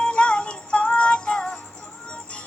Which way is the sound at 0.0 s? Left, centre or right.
Left.